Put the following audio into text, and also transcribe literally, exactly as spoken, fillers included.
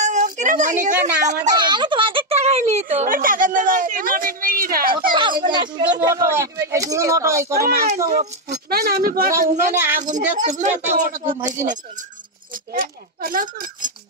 মনিকা না আমাদের। আমি তোমাদের টাকাই নি তো। উনুনে আগুন দেখছে বুঝলে, তা ওটা ঘুমাইছি না।